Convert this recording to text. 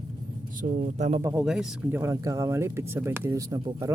So tama ba ko guys? Kung di ako nagkakamali, petsa 22 na po karon.